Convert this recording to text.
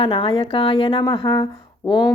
నాయకాయ నమః. ఓం.